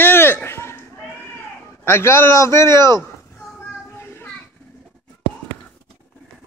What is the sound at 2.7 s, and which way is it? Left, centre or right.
Speech, right.